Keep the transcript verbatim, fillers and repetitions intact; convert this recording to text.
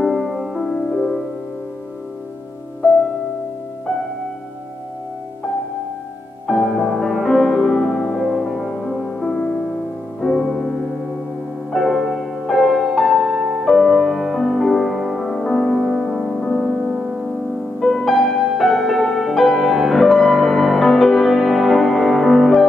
(no speech)